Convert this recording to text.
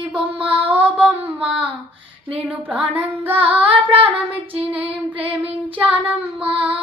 బొమ్మ ఓ బొమ్మ, నేను ప్రాణంగా ప్రాణమిచ్చి నేను ప్రేమించానమ్మా.